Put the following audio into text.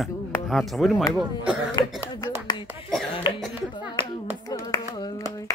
হাত চাবই মাৰিব।